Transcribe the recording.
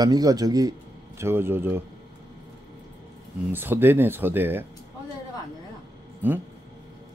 가자미가 저기 서대네, 서대. 서대가 아니라. 응?